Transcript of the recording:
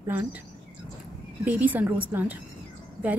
Plant, baby sunrose plant, very